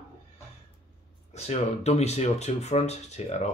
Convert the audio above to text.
Dummy CO2 front, take that off.